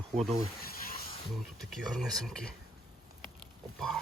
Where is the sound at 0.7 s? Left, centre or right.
Left.